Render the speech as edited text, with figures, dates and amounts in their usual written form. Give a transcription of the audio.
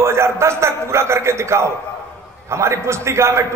2010 तक पूरा करके दिखाओ। हमारी पुस्तिका में।